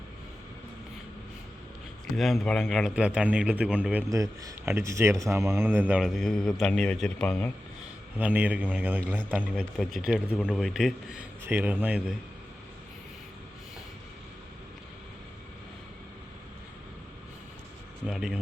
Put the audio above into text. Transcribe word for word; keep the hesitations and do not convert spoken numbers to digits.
இதுதான் இந்த பழங்காலத்தில் தண்ணி இழுத்து கொண்டு வந்து அடித்து செய்கிற சாமான்கள். இந்த இந்த இது தண்ணி வச்சுருப்பாங்க. தண்ணி இருக்கும் எனக்கு அதுக்குள்ள தண்ணி வச்சு வச்சுட்டு எடுத்து கொண்டு போயிட்டு செய்கிறது தான் இது. அடிக்கணும்.